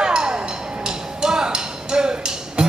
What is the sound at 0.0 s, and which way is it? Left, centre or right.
Music, centre.